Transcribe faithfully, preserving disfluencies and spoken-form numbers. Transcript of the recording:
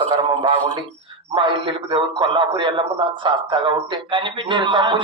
ధర్మం బాగుండి మా ఇల్లు దేవుడు కొల్లాపూరి ఎల్లమ్మ నాకు సాస్తాగా ఉంటే నేను తప్పు.